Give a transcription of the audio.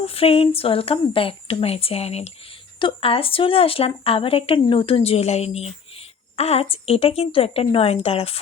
Friends, welcome back to my channel. তো আজ চলে আসলাম আবার একটা নতুন জুয়েলারি নিয়ে। আজ এটা কিন্তু একটা নয়নতারা।